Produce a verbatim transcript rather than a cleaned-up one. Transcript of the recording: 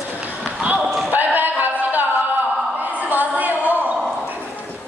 빨리빨리 갑시다. 밀지 마세요.